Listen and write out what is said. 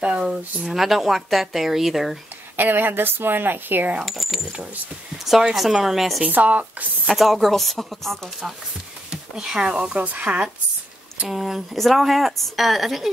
Bows. And I don't like that there either. And then we have this one like here, and I'll go through the drawers. Sorry if some of them are messy. Socks. That's all girls' socks. All girls' socks. We have all girls' hats. And is it all hats? I think.